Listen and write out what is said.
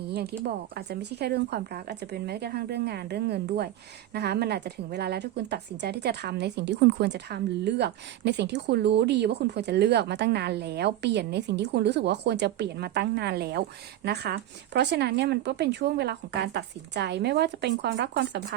อย่างที่บอกอาจจะไม่ใช่แค่เรื่องความรัก อาจจะเป็นแม้กระทั่งเรื่องงานเรื่องเงินด้วยนะคะ มันอาจจะถึงเวลาแล้วที่คุณตัดสินใจที่จะทำในสิ่งที่คุณควรจะทำหรือเลือก ในสิ่งที่คุณรู้ดีว่าคุณควรจะเลือกมาตั้งนานแล้ว เปลี่ยนในสิ่งที่คุณรู้สึกว่าควรจะเปลี่ยนมาตั้งนานแล้วนะคะ เพราะฉะนั้นเนี่ยมันก็เป็นช่วงเวลาของการตัดสินใจ ไม่ว่าจะเป็นความรักความสัมพันธ์